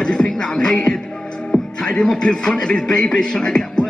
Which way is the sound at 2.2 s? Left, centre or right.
Left.